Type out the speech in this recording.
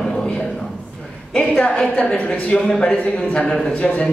El gobierno. Esta reflexión me parece que es una reflexión.